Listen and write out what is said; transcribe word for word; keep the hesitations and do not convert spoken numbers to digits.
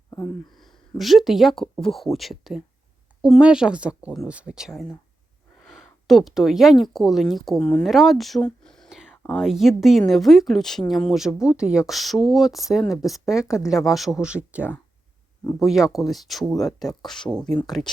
Жити як ви хочете, у межах закону, звичайно. Тобто я ніколи нікому не раджу. Єдине виключення може бути, якщо це небезпека для вашого життя. Бо я колись чула так, що він кричав.